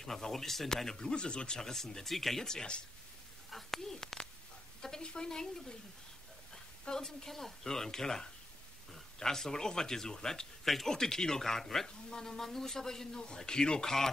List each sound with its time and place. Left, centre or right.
0.0 s speech: centre; by 1.6 s left
1.6 s speech: centre
3.7 s speech: centre
5.0 s a woman's voice: left
6.8 s speech: left